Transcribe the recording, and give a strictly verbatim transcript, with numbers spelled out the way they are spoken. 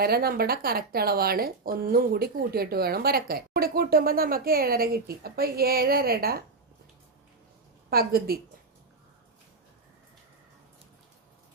നമ്മുടെ കറക്റ്റ് അളവാണ്. ഒന്നും കൂടി കൂട്ടിയിട്ട് വേണം വരക്കാൻ. കൂടി കൂട്ടുമ്പോൾ നമുക്ക് ഏഴര കിട്ടി. അപ്പൊ ഏഴരയുടെ പകുതി.